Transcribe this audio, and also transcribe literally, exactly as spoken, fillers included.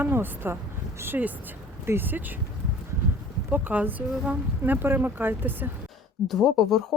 дев'яносто шість тисяч. Показую вам, не перемикайтеся. Двоповерховий.